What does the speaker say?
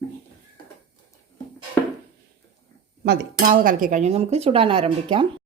മതി, മാവ് കലക്കി കഴിഞ്ഞു. നമുക്ക് ചുടാൻ ആരംഭിക്കാം.